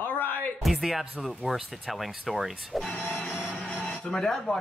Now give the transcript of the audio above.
All right. He's the absolute worst at telling stories. So my dad bought